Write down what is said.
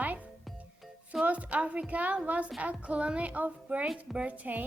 South Africa was a colony of Great Britain.